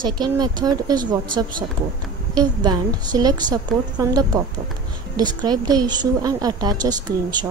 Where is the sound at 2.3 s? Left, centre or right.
Centre.